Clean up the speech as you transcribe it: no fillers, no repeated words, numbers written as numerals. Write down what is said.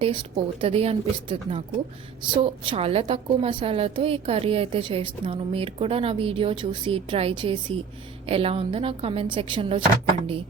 Taste పోతుంది అనిపిస్తుంది నాకు. సో చాలా తక్కువ మసాలాతో ఈ కర్రీ అయితే చేస్తున్నాను. మీరు కూడా నా వీడియో చూసి ట్రై చేసి ఎలా ఉందో నాకు కమెంట్ సెక్షన్లో చెప్పండి.